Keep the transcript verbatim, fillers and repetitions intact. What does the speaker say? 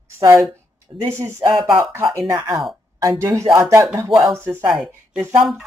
So this is about cutting that out and doing. I don't know what else to say. There's some.